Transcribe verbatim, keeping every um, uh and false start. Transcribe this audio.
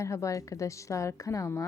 Merhaba arkadaşlar, kanalıma.